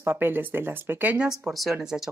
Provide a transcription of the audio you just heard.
Papeles de las pequeñas porciones de chocolate.